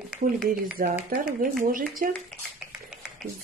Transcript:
Пульверизатор вы можете.